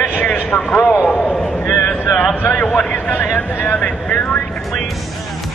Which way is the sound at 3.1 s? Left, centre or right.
Left.